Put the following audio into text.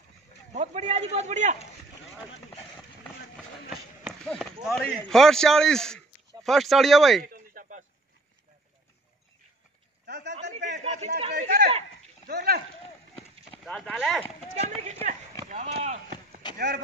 बहुत बढ़िया जी, बहुत बढ़िया। फर्स्ट 40, फर्स्ट 40 है भाई। चल चल चल। चल चल। यार।